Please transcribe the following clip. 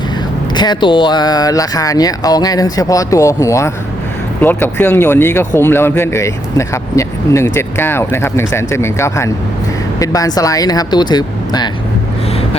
แค่ตัวราคาเนี้ยเอาง่ายทั้งเฉพาะตัวหัว รถกับเครื่องยนต์นี่ก็คุ้มแล้วเพื่อนๆเอ๋ยนะครับเนี่ย179นะครับ179,000เป็นบานสไลด์นะครับ ตู้ทึบ